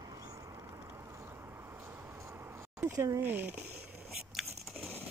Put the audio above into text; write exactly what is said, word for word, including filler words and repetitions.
Sä meet?